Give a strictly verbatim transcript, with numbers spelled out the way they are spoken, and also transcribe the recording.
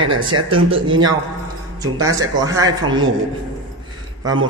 Là sẽ tương tự như nhau. Chúng ta sẽ có hai phòng ngủ và một.